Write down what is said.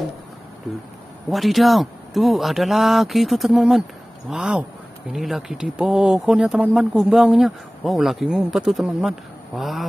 Wadidaw, tuh ada lagi tuh teman-teman. Wow, ini lagi di pohon ya teman-teman kumbangnya. Wow, lagi ngumpet tuh teman-teman. Wow.